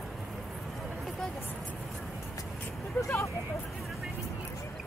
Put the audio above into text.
Itu aja.